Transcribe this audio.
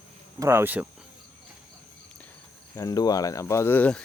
പ്രാവശ്യം 2 വാളൻ. അപ്പോൾ അത്